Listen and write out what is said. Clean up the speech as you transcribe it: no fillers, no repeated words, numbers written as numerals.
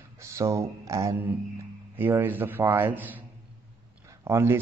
So, and here is the files. Only